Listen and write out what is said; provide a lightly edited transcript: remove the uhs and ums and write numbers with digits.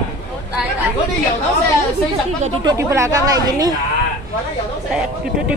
Juga duduk di belakang kayak gini. Saya duduk di